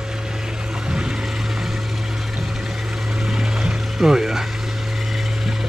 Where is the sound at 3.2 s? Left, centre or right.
Centre.